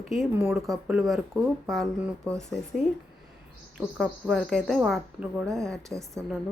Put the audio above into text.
3 కప్పుల వరకు పాలను పోసేసి ఒక కప్పు వరకు అయితే వాటర్ కూడా యాడ్ చేస్తున్నాను.